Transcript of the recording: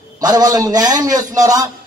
మరి వాళ్ళు న్యాయం చేస్తున్నారా?